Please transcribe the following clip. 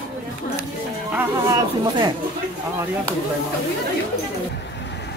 ああ、すいません。ありがとうございます。